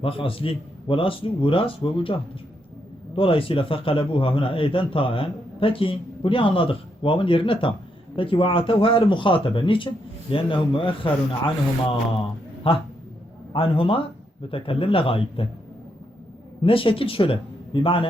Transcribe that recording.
Bak asli. Vel aslu vuras ve vucahtır. Dolayısıyla fekalebuha huna eyden taen. Peki bunu anladık. Vav'ın yerine ta. Peki ve atevha el muhatebe. Niçin? Liennehu muehherun anhuma. Ha. Anhuma mütekellimle gayipte. Ne şekil şöyle. Bir mana.